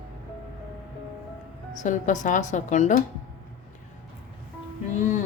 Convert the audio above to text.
ಸ್ವಲ್ಪ ಸಾಸ್ ಹಾಕ್ಕೊಂಡು.